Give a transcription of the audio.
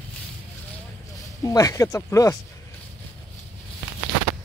Meh keceblos.